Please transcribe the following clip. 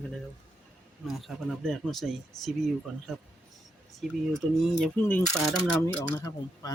กันเลยครับ มาครับอันดับแรกมาใส่ CPU ก่อนครับ CPU ตัวนี้อย่าเพิ่งดึงฝาดำๆนี้ออกนะครับผมฝา